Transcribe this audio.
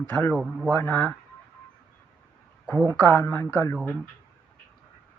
ถล่มอั๊วนะ โครงการมันก็ล้ม